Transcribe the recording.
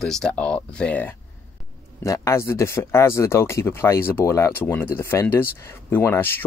That are there. Now, as the goalkeeper plays the ball out to one of the defenders, we want our